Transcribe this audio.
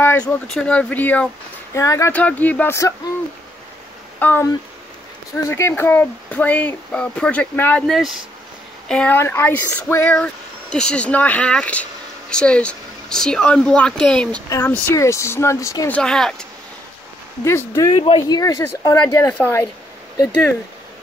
Guys, welcome to another video, and I gotta talk to you about something. So there's a game called Project Madness, and I swear this is not hacked. It says, see unblocked games, and I'm serious, this game's not hacked. This dude right here says unidentified. The dude.